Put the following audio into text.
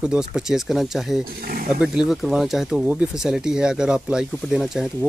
कोई दोस्त परचेज़ करना चाहे, अभी डिलीवर करवाना चाहे तो वो भी फैसिलिटी है। अगर आप प्लाई के ऊपर देना चाहें तो वो।